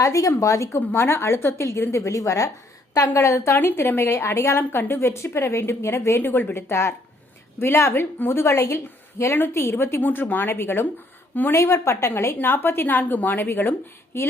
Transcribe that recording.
அதிகம் பாதிக்கும் மன அழுத்தத்தில் இருந்து வெளிவர தங்களது தனித்திறமைகளை அடையாளம் கண்டு வெற்றி பெற வேண்டும் என வேண்டுகோள் விடுத்தார். விழாவில் முதுகலையில் 723 மாணவிகளும், முனைவர் பட்டங்களை 44 மாணவிகளும்,